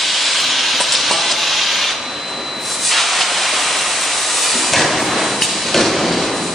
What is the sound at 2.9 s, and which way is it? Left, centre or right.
Steam, centre.